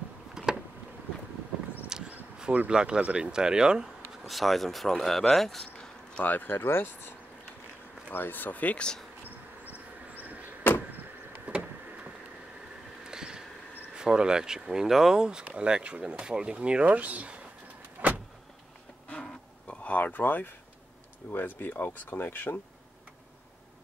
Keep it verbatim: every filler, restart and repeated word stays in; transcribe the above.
Full black leather interior, sides and front airbags, five headrests, ISOFIX, four electric windows, electric and folding mirrors, got hard drive, U S B aux connection.